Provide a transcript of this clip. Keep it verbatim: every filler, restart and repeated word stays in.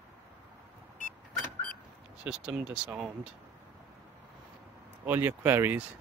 System disarmed. All your queries.